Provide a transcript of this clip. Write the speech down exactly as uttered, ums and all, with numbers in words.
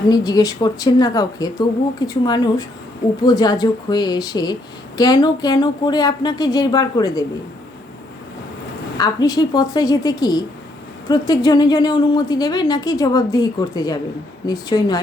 আপনি জিজ্ঞেস করছেন না কাউকে, তবুও কিছু মানুষ উপযাজক হয়ে এসে কেন কেন করে আপনাকে জেরবার করে দেবে। আপনি সেই পথটায় যেতে কি প্রত্যেক জনে জনে অনুমতি নেবেন নাকি জবাবদিহি করতে যাবেন? নিশ্চয়ই নয়।